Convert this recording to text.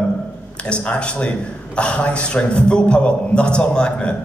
It's actually a high-strength, full-power nutter magnet.